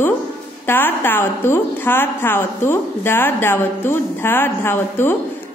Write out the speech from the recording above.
త తావత్తు, థ థావత్తు, ద దావత్తు, ధ ధావత్తు.